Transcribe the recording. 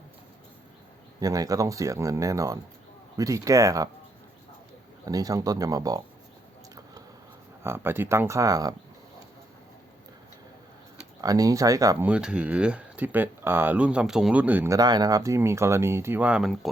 ยังไงก็ต้องเสียเงินแน่นอน วิธีแก้ครับ อันนี้ช่างต้นจะมาบอก ไปที่ตั้งค่าครับ อันนี้ใช้กับมือถือที่เป็นรุ่นซัมซุงรุ่นอื่นก็ได้นะครับ ที่มีกรณีที่ว่ามันกด